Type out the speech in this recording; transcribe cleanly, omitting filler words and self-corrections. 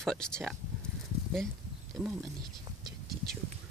Folks tær. Vel, det må man ikke. Dygtig Joe.